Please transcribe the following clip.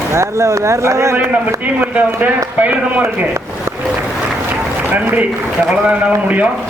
வேற லெவல், வேற லெவல். அதே மாதிரி நம்ம டீம் கிட்ட வந்து பயிலகமும் இருக்கு. நன்றி. எவ்வளவுதான் என்னால முடியும்.